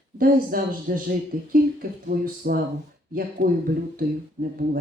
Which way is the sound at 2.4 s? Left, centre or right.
Right.